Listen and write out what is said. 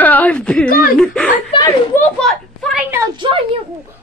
I've been. Guys, I found a robot. Find a giant.